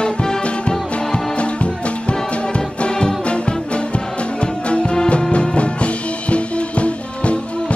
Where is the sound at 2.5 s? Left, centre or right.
Left.